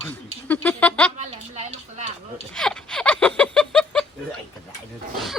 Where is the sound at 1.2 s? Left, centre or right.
Centre.